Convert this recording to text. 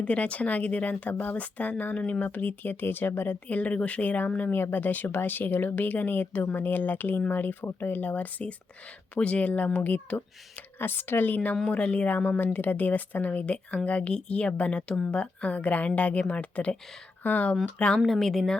ಇದ್ದೀರಾ, ಚೆನ್ನಾಗಿದ್ದೀರಾ ಅಂತ ಭಾವಿಸ್ತಾ ನಾನು ನಿಮ್ಮ ಪ್ರೀತಿಯ ತೇಜ ಭರತ್. ಎಲ್ಲರಿಗೂ ಶ್ರೀರಾಮನವಮಿ ಹಬ್ಬದ ಶುಭಾಶಯಗಳು. ಬೇಗನೆ ಎದ್ದು ಮನೆಯೆಲ್ಲ ಕ್ಲೀನ್ ಮಾಡಿ, ಫೋಟೋ ಎಲ್ಲ ಒರೆಸಿ, ಪೂಜೆ ಎಲ್ಲ ಮುಗೀತು. ಅಷ್ಟರಲ್ಲಿ ನಮ್ಮೂರಲ್ಲಿ ರಾಮ ಮಂದಿರ ದೇವಸ್ಥಾನವಿದೆ. ಹಂಗಾಗಿ ಈ ಹಬ್ಬನ ತುಂಬ ಗ್ರ್ಯಾಂಡಾಗೆ ಮಾಡ್ತಾರೆ. ರಾಮನವಮಿ ದಿನ.